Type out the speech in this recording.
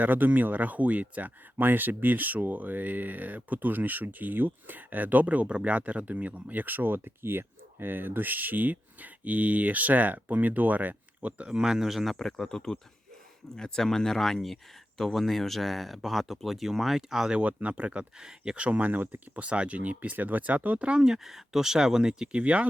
Ридоміл рахується, має ще більшу потужнішу дію. Добре обробляти радомілом. Якщо такі дощі і ще помідори, от в мене вже, наприклад, отут, це в мене ранні, то вони вже багато плодів мають. Але от, наприклад, якщо в мене от такі посаджені після 20 травня, то ще вони тільки в'яжуть.